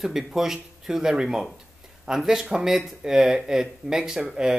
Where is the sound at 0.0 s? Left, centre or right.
Centre.